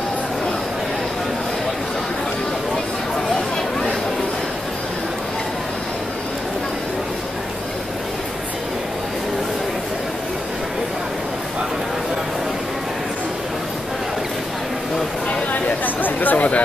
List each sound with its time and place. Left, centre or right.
15.8 s chatter: left